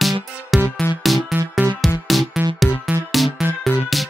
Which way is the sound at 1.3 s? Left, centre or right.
Centre.